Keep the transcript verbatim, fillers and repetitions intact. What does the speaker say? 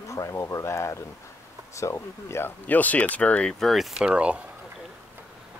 Prime over that, and so yeah, you'll see it's very, very thorough. Okay.